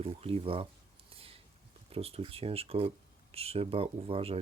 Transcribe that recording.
Ruchliwa. Po prostu ciężko, trzeba uważać.